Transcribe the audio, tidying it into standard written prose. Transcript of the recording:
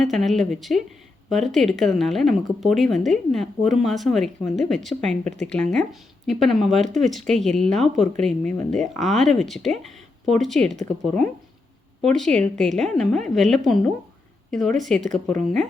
தணலில் வச்சு வறுத்து எடுக்கிறதுனால நமக்கு பொடி வந்து ஒரு மாதம் வரைக்கும் வந்து வச்சு பயன்படுத்திக்கலாங்க. இப்போ நம்ம வறுத்து வச்சுருக்க எல்லா பொருட்களையுமே வந்து ஆற வச்சுட்டு பொடிச்சு எடுத்துக்க போகிறோம். பொடிச்சு எடுக்கையில் நம்ம வெள்ளைப்பூண்டும் இதோடு சேர்த்துக்க போகிறோங்க.